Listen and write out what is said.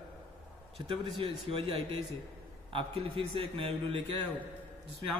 Chhatrapati Shivaji ITI से आपके लिए फिर से एक नया वीडियो लेके आया हूँ, जिसमें हम।